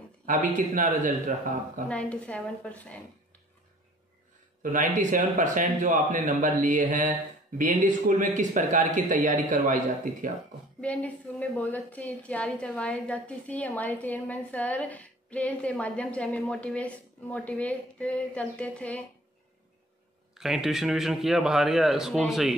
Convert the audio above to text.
अभी कितना रिजल्ट रहा आपका? 97%। तो 97% जो आपने नंबर लिए हैं, बीएनडी स्कूल में किस प्रकार की तैयारी करवाई जाती थी आपको? बीएनडी स्कूल में बहुत अच्छी तैयारी करवाई जाती थी। हमारे chairman sir prayer के माध्यम से हमें मोटिवेट चलते थे। कहीं ट्यूशन व्यूशन किया बाहर या स्कूल से ही?